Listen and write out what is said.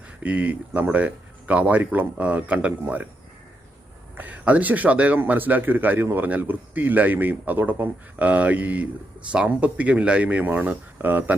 ഈ നമ്മുടെ കാവാരിക്കുളം കണ്ടൻകുമാരൻ. അതിനുശേഷം അദ്ദേഹം മനസ്സിലാക്കിയ ഒരു കാര്യം എന്ന് പറഞ്ഞാൽ വൃത്തിയില്ലായ്മയും അതോടൊപ്പം ഈ സാമ്പത്തികമില്ലായ്മയുമാണ്.